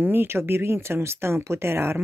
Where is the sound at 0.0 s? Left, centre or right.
Right.